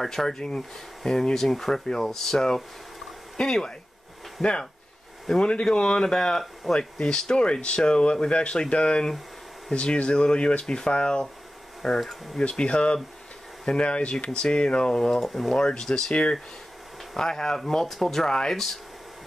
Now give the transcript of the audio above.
Charging and using peripherals. So anyway, now we wanted to go on about like the storage. So what we've actually done is use the little USB file or USB hub, and now as you can see, and I'll enlarge this here, I have multiple drives.